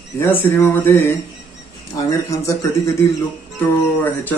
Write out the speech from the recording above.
या सिनेमामध्ये आमिर खानचा कधी कधी लुक तो ह्याच्या.